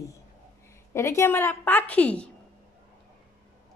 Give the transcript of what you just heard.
এটা কি আমার পাখি?